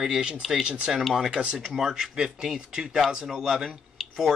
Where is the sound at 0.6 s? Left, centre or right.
Centre.